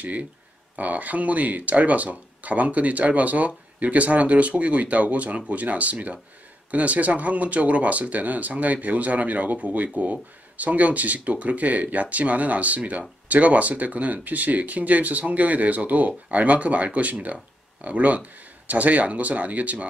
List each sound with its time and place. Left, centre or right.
0.0 s speech: right